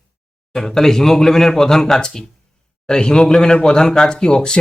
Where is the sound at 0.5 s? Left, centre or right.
Centre.